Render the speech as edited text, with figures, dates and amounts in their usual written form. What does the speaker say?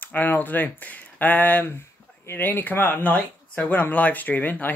I don't know what to do. They only come out at night, so when I'm live streaming, I